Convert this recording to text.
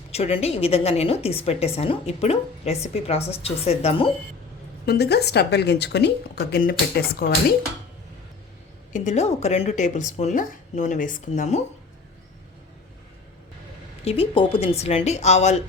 చూడండి, ఈ విధంగా నేను తీసి పెట్టేశాను. ఇప్పుడు రెసిపీ ప్రాసెస్ చూసేద్దాము. ముందుగా స్టవ్ వెలిగించుకొని ఒక గిన్నె పెట్టేసుకోవాలి. ఇందులో ఒక 2 టేబుల్ స్పూన్ల నూనె వేసుకుందాము. ఇవి పోపు దినుసులు అండి. ఆవాలు.